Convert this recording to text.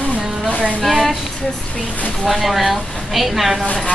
No, not very much. Yeah, she says to be like 1 ml, 8, 9 on the.